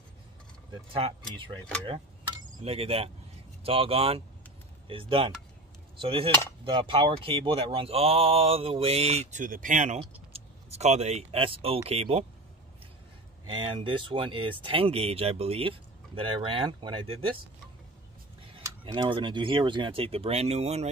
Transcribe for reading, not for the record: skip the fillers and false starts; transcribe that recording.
The top piece right there. Look at that. It's all gone. It's done. So this is the power cable that runs all the way to the panel. It's called a SO cable. And this one is 10 gauge, I believe, that I ran when I did this. And then we're gonna do here, we're gonna take the brand new one right